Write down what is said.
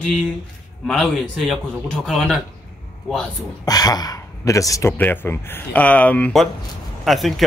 Kuti Malawi yense yakhoza kutha kukhala wandani? Wa azungu. Aha, let us stop there for him. What I think.